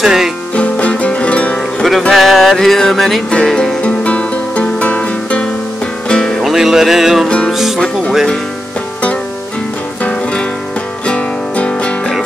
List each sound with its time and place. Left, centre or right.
0.0 s music: centre
0.6 s music: left
1.8 s music: centre
3.3 s speech: centre
3.8 s music: left
6.4 s music: centre
7.2 s music: centre
7.5 s music: centre
11.1 s music: left